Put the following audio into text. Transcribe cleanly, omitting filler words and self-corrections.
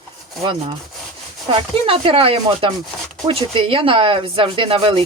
Вона. Так, і натираємо там, хочете, я завжди на великій.